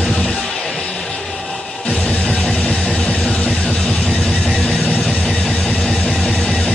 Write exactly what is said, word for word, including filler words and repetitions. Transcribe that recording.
(no speech)